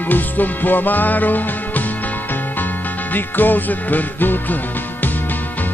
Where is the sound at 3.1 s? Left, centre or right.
Left.